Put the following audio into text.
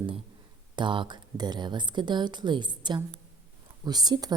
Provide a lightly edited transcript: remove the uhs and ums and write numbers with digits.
Так, дерева скидають листя. Усі тварини.